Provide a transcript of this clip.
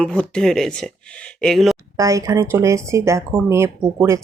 ভর্তি হয়ে রয়েছে এগুলো। তাই এখানে চলে এসেছি। দেখো মেয়ে পুকুরে।